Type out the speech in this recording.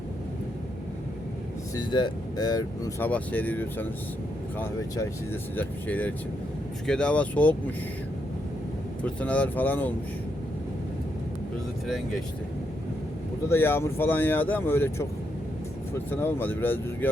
Siz de eğer bunu sabah seyrediyorsanız kahve, çay, siz de sıcak bir şeyler için. Türkiye'de hava soğukmuş. Fırtınalar falan olmuş. Hızlı tren geçti. Burada da yağmur falan yağdı ama öyle çok fırtına olmadı. Biraz rüzgar.